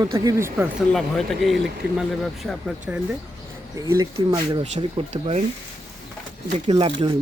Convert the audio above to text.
থেকে 20% লাভ হয়ে থাকে ইলেকট্রিক মালের ব্যবসা। আপনার চাইলে ইলেকট্রিক মালের ব্যবসাটি করতে পারেন, এটা একটি লাভজনক।